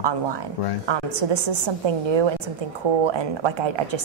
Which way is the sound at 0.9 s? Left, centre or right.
Right.